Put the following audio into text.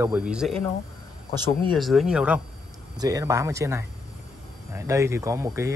Bởi vì rễ nó có xuống như dưới nhiều đâu, rễ nó bám ở trên này. Đấy, đây thì có một cái.